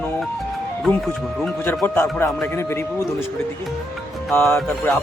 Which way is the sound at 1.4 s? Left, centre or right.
Centre.